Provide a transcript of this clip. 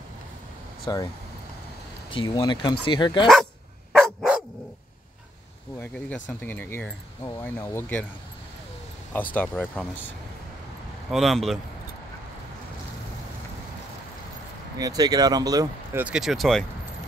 Sorry. Do you want to come see her, Gus? Oh, you got something in your ear. Oh, I know. We'll get her. I'll stop her, I promise. Hold on, Blue. You gonna take it out on Blue? Let's get you a toy.